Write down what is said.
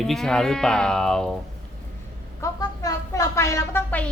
วิชาหรือเปล่า ก็เราไปเราก็ต้องไป